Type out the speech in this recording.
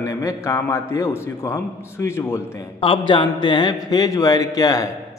में काम आती है, उसी को हम स्विच बोलते हैं। अब जानते हैं फेज वायर क्या है।